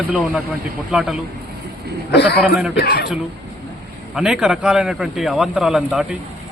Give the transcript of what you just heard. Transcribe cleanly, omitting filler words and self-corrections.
లో ఉన్నటువంటి కొట్లాటలు, మతపరమైనటువంటి చిచ్చులు, అనేక రకాలైనటువంటి అవాంతరాలను దాటి.